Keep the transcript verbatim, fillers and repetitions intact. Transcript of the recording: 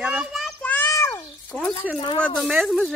Ela continua do mesmo jeito.